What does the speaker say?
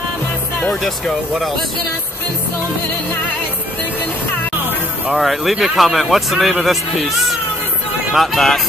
More disco. What else? All right, leave me a comment. What's the name of this piece? Not that.